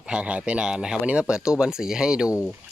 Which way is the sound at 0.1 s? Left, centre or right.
Right.